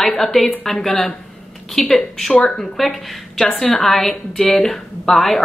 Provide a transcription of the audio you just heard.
Life updates, I'm gonna keep it short and quick. Justin and I did buy